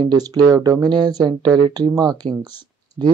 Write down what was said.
In display of dominance and territory markings.